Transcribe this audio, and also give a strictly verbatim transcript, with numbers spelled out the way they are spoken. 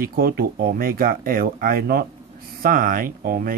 Equal to omega L I naught sine omega.